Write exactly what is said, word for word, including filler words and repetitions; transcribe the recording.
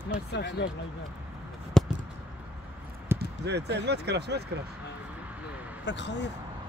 الله يستر شباب، الله يبارك. زيد زيد، ما تكرهش ما تكرهش، راك خايف.